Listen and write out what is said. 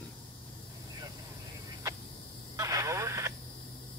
Over.